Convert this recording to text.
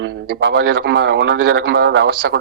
বাবা যেরকম, ওনারা যেরকম ভাবে ব্যবস্থা করে।